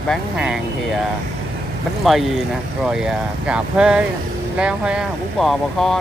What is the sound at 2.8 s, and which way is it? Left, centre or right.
Speech, centre.